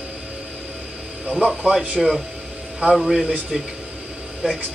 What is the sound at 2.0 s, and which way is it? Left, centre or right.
A man's voice, centre.